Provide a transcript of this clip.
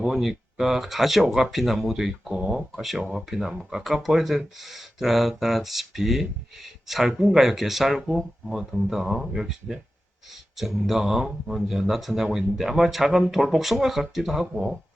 보니까 가시오가피나무도 있고, 가시오가피나무 아까 보여드렸다시피 살구인가요? 개살구 뭐 등등 여기 이제 등등 이제 나타나고 있는데 아마 작은 돌복숭아 같기도 하고.